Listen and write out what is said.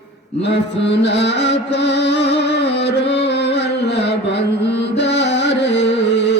মাফ না করো আল্লাহ বান্দারে।